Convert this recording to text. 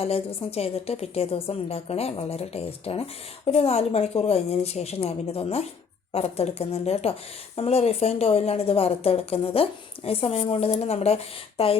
തലേ ദിവസം ചെയ്തിട്ട് പിറ്റേ ദിവസം ഉണ്ടാക്കണേ വളരെ ടേസ്റ്റാണ്. ഒരു 4 മണിക്കൂർ കഴിഞ്ഞതിന് ശേഷം ഞാൻ പിന്നെ ഇതൊന്ന് വറുത്തെടുക്കുന്നുണ്ട് കേട്ടോ. നമ്മൾ റിഫൈൻഡ് ഓയിലാണ് ഇത് വറുത്തെടുക്കുന്നത്. ഈ സമയം കൊണ്ട് തന്നെ നമ്മുടെ തൈര്.